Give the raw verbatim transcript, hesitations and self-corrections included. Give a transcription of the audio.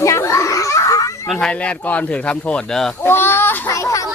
มันไพแลดก่อนถือทำโทษเด้อ โอ้ย.